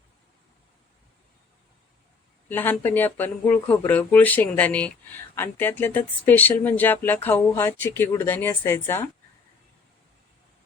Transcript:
लहानपणी आपण गुळ खोबरं, गुळ शेंगदाणे आणि त्यातल्या त्यात स्पेशल म्हणजे आपला खाऊ हा चिकी गुडदाणी असायचा.